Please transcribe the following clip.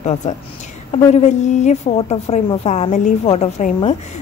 അപ്പോൾ ഒരു വലിയ photo frame, family photo frame.